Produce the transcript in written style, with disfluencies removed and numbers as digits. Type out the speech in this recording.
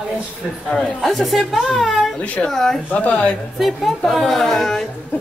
All right. Alicia, say bye. Alicia, bye-bye. Say bye-bye.